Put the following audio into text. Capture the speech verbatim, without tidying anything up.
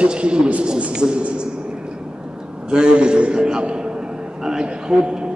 Taking responsibility, very little can happen. And I hope.